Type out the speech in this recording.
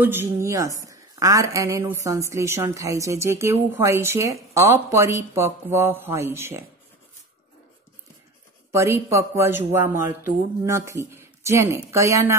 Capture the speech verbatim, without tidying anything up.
એન્ડોજીનિયસ RNA નું સંશ્લેષણ થાય છે, જે કેવું હોય છે? અપરિપક્વ હોય છે, પરિપક્વ જોવા મળતું નથી, જેને કયા નામ?